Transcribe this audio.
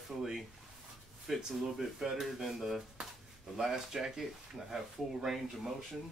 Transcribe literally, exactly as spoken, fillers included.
Definitely fits a little bit better than the, the last jacket. I have full range of motion.